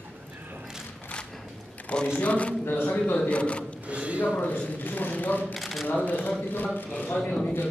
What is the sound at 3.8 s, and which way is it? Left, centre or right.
Speech, right.